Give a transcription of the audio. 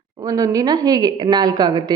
ಒಂದೊಂದು ದಿನ ಹೀಗೆ 4 ಆಗುತ್ತೆ.